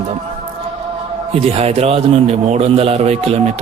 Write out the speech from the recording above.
ఇది హైదరాబాద్ నుండి 360 కిలోమీటర్లు.